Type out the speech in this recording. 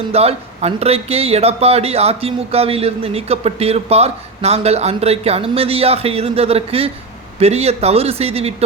இருந்தால் அன்றைக்கே எடப்பாடி அதிமுகவிலிருந்து நீக்கப்பட்டிருப்பார். நாங்கள் அன்றைக்கு அனுமதியாக இருந்ததற்கு பெரிய தவறு செய்துவிட்டோம்.